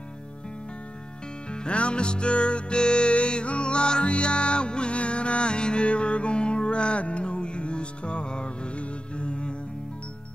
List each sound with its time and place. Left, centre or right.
1.5 s music: left